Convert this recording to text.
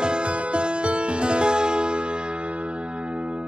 (no speech)